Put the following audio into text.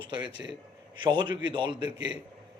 হয়েছে সহযোগী দলদেরকে।